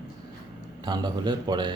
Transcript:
ঠান্ডা হলে পরে।